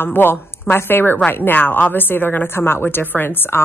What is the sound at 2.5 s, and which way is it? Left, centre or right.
A woman's voice, left.